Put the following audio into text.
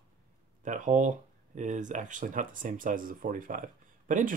That hole is actually not the same size as a 45. But